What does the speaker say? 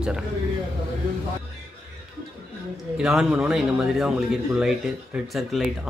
இதை ஆன் பண்ணோன்னா இந்த மாதிரி தான் உங்களுக்கு இருக்கும் light, red circle light.